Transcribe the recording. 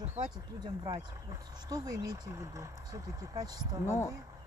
Хватит людям врать. Вот что вы имеете в виду? Все-таки качество воды.